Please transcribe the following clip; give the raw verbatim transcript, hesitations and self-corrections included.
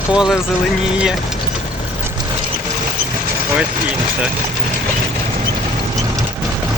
Поле зеленіє. Ось інше.